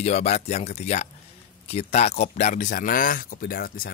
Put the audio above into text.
Jawa Barat yang ketiga. Kita kopdar di sana, kopi darat di sana.